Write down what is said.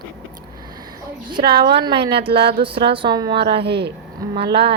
श्रावण महिन्यातला दुसरा सोमवार आहे. मला.